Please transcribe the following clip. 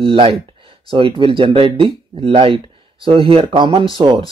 light. So it will generate the light. So here common source.